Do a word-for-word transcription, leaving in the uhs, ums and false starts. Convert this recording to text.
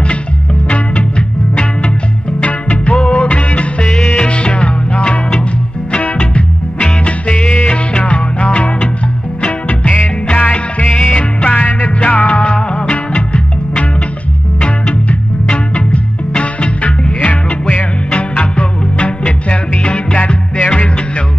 Oh, recession, oh, recession, oh, and I can't find a job. Everywhere I go, they tell me that there is no.